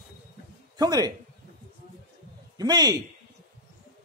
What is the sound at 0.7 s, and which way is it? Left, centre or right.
Speech, centre.